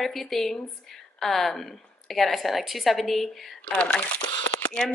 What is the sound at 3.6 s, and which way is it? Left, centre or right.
Speech, left.